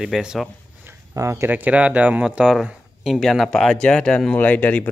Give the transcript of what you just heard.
Besok. Kira-kira ada motor impian apa aja dan mulai dari